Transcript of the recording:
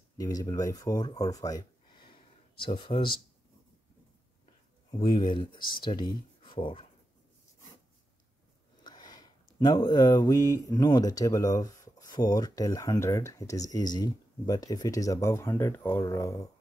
divisible by 4 or 5. So first we will study 4. Now we know the table of 4 till 100. It is easy, but if it is above 100 or